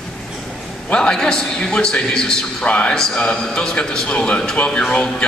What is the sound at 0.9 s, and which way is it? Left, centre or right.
A man's voice, centre.